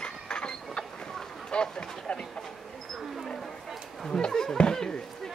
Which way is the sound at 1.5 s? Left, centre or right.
Left.